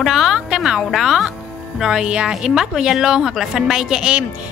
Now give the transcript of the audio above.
Đó, cái màu đó. Rồi inbox qua Zalo hoặc là fanpage cho em.